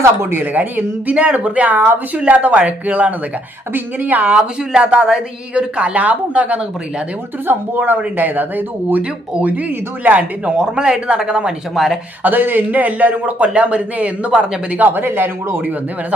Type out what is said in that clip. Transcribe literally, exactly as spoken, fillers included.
Support ചെയ്യില്ല. കാര്യം എന്തിനാണ് വെറുതെ ആവശ്യമില്ലാത്ത വഴക്കുകളാണ് ഇതൊക്കെ. അപ്പൊ ഇങ്ങനെ ഈ ആവശ്യമില്ലാത്ത, അതായത് ഈ ഒരു കലാപം ഉണ്ടാക്കാന്നൊക്കെ പറയില്ല, അതേപോലത്തെ ഒരു സംഭവമാണ് അവിടെ ഉണ്ടായത്. അതായത് ഒരു ഒരു ഇതുമില്ലാണ്ട് നോർമലായിട്ട് നടക്കുന്ന മനുഷ്യന്മാരെ, അതായത് എന്നെ എല്ലാവരും കൂടെ കൊല്ലാൻ വരുന്നേ എന്ന് പറഞ്ഞപ്പോഴത്തേക്ക് അവരെല്ലാവരും കൂടെ ഓടി വന്ന് ഇവനെ.